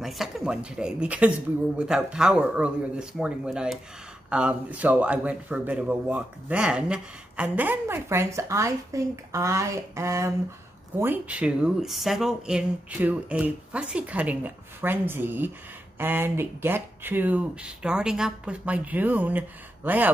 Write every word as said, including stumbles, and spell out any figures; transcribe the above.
My second one today because we were without power earlier this morning when I, um, so I went for a bit of a walk then. And then, my friends, I think I am going to settle into a fussy cutting frenzy and get to starting up with my June layout.